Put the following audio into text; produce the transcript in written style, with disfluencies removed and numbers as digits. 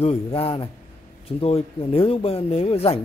Gửi ra này. Chúng tôi nếu rảnh.